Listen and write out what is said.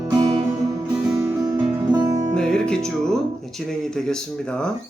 네, 이렇게 쭉 진행이 되겠습니다.